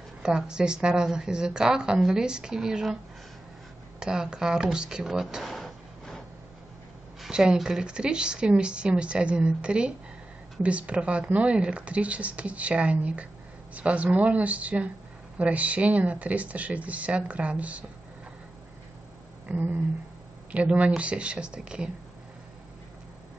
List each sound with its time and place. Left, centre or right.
0.2 s a woman's voice: centre
4.0 s speech: centre
7.2 s a woman's voice: centre
19.4 s a woman's voice: right